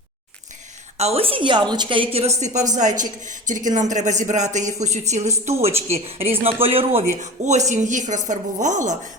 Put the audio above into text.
А ось і яблучка, які розсипав зайчик. Тільки нам треба зібрати їх ось у ці листочки різнокольорові. Осінь їх розфарбувала.